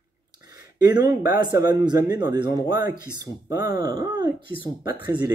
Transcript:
Et donc, bah, ça va nous amener dans des endroits qui sont pas très élégants.